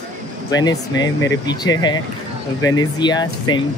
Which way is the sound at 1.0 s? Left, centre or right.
Left.